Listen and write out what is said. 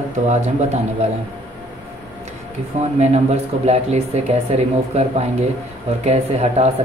तो आज हम बताने वाले हैं कि फ़ोन में नंबर्स को ब्लैक लिस्ट से कैसे रिमूव कर पाएंगे और कैसे हटा सकते।